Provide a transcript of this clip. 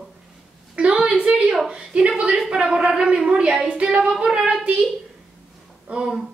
No, en serio. Tiene poderes para borrar la memoria y te la va a borrar a ti.